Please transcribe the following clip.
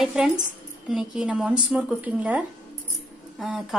Hi friends, இன்றைக்கி நம்ம once more குக்கிங்கில்.